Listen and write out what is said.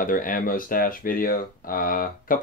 Another ammo stash video. A couple